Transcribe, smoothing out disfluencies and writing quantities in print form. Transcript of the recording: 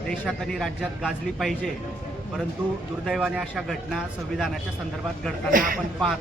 देशात आणि राज्यात गाजली पाहिजे, परंतु दुर्दैवाने अशा घटना संविधानाच्या संदर्भात घडताना आपण पाहत.